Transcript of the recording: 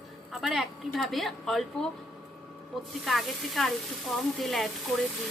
আবার একইভাবে অল্প ওর থেকে আগের থেকে আর একটু কম তেল অ্যাড করে।